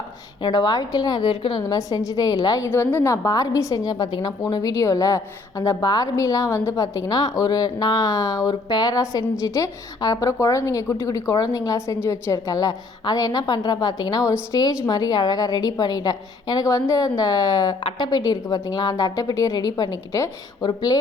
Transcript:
என்னோடய வாழ்க்கையில் நான் இது வரைக்கும் நான் இந்த மாதிரி செஞ்சதே இல்லை. இது வந்து நான் பார்பி செஞ்சேன் பார்த்தீங்கன்னா போன வீடியோவில். அந்த பார்பிலாம் வந்து பார்த்திங்கன்னா நான் ஒரு பேராக செஞ்சுட்டு அப்புறம் குழந்தைங்க குட்டி குட்டி குழந்தைங்களா செஞ்சு வச்சுருக்கேன்ல, அதை என்ன பண்ணுறேன் பார்த்தீங்கன்னா ஒரு ஸ்டேஜ் மாதிரி அழகாக ரெடி பண்ணிட்டேன். எனக்கு வந்து அந்த அட்டைப்பெட்டி இருக்குது பார்த்தீங்களா, அந்த அட்டைப்பெட்டியை ரெடி பண்ணிக்கிட்டு ஒரு பிளேட்.